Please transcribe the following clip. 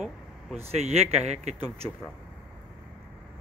उनसे ये कहे कि तुम चुप रहो।